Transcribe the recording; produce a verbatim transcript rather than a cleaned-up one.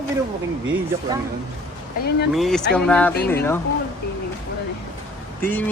Binubuking B, joke lang yun. Ayun yung ayun yung Ni-scam natin eh, no? Teaming pool. Teaming pool. Team.